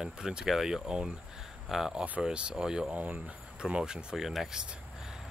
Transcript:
And putting together your own offers or your own promotion for your next